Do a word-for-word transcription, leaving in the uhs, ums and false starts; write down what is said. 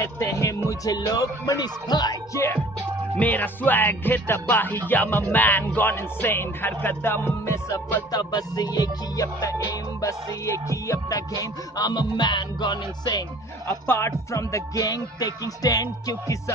कहते हैं मुझे लोग मनीष भाई, yeah. मेरा स्वैग है तबाही, I'm a man gone insane। हर कदम में सफलता, बस एक ही अपना एम, बस एक ही अपना game. I'm a man gone insane, apart from the gang, taking stand, क्योंकि।